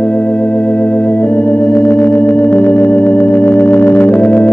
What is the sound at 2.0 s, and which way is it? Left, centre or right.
Organ, left.